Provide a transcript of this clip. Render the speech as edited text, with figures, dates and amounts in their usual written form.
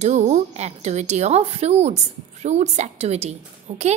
Do activity of fruits. Fruits activity. Okay.